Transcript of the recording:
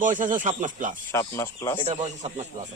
বয়স আছে 7 মাস প্লাস। 7 মাস প্লাস। এটার বয়স 7 মাস প্লাস।